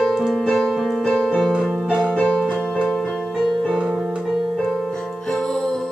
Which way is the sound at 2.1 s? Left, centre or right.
Centre.